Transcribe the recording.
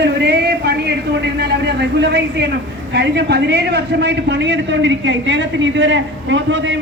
ഒരേ പണിയെടുത്തുകൊണ്ടിരുന്നാൽ അവരെ റെഗുലറൈസ് ചെയ്യണം. കഴിഞ്ഞ 17 വർഷമായിട്ട് പണിയെടുത്തുകൊണ്ടിരിക്കുക. ഇദ്ദേഹത്തിന് ഇതുവരെ ബോധോദയം.